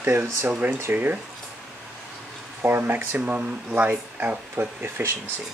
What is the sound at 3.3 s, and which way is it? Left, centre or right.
Speech, right.